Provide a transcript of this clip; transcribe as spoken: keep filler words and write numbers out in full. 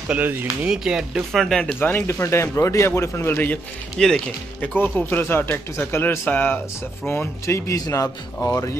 Colour unique है, different है, designing different है, एम्ब्रॉयडरी आपको डिफरेंट मिल रही है। ये देखें एक और खूबसूरत सा अट्रैक्टिव सा कलर, साया saffron three piece जनाब। और ये।